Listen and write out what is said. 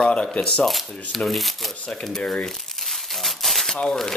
Product itself. There's no need for a secondary power adapter.